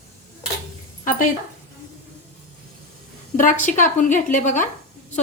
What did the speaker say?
आता इथं द्राक्षे कापून घेतले बघा.